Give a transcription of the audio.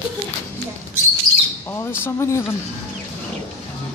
Oh, there's so many of them.